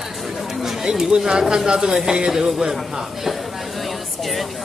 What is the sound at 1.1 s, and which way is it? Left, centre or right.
Speech, right.